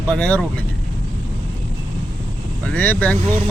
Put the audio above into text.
പഴയ റൂട്ടിലേക്ക്, പഴയ ബാംഗ്ലൂർ.